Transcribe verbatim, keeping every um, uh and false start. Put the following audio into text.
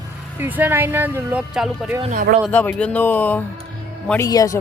Tuition આવીને જ vlog ચાલુ કર્યો અને આપણા બધા ભાઈબંધો મળી ગયા છે.